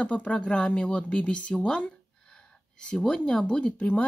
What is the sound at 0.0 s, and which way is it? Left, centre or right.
A woman's voice, left.